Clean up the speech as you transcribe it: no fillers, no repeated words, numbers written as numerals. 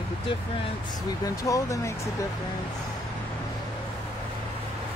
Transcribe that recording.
A difference. We've been told it makes a difference.